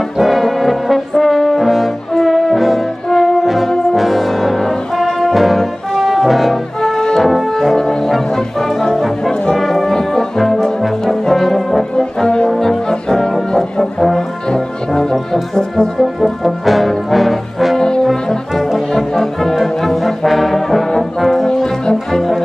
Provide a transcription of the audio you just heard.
(no speech)